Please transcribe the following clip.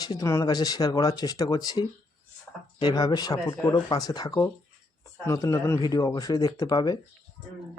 তোমাদের কাছে শেয়ার করার চেষ্টা করছি। এভাবে সাপোর্ট করো, পাশে থাকো, নতুন নতুন ভিডিও অবশ্যই দেখতে পাবে।